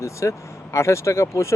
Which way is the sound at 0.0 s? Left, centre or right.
Left.